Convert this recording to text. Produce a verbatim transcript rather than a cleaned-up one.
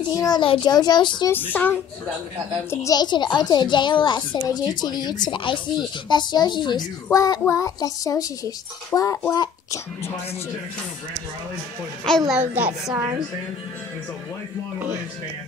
Do you know the JoJo's Juice song? To the J to the O to the J O S to the G to the U to the I C. That's JoJo's Juice. What, what? That's JoJo's Juice. What, what? JoJo's Juice. I love that song. Is a lifelong Lions fan.